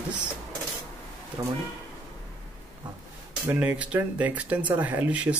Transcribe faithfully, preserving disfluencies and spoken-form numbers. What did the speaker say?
This ತರ ಮಾಡಿ. When I extend the extensor hallucis.